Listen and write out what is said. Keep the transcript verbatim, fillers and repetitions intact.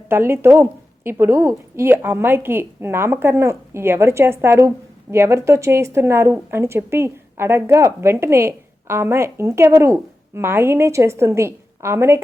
తల్లితో ఇప్పుడు ఈ అమ్మాయికి నామకరణం ఎవరు చేస్తారు, ఎవరితో చేయిస్తున్నారు అని చెప్పి అడగ్గా వెంటనే ఆమె ఇంకెవరు, మాయినే చేస్తుంది, ఆమెనే.